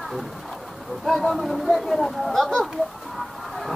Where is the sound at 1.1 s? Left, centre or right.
Centre.